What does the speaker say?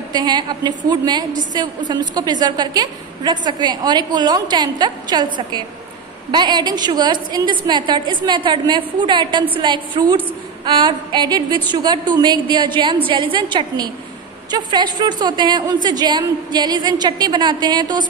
करते हैं अपने फूड में, जिससे हम उसको प्रिजर्व करके रख सकें और एक वो लॉन्ग टाइम तक चल सके। By adding sugars in this method, इस मेथड में food items like fruits are added with sugar to make their jams, jellies and chutney. जो फ्रेश फ्रूट्स होते हैं उनसे jam, jellies and चटनी बनाते हैं तो।